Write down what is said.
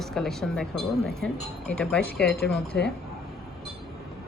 Collection দেখাবো। দেখেন, এটা 22 ক্যারেটের মধ্যে।